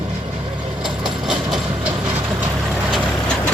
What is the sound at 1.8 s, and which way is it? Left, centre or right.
Vehicle, right.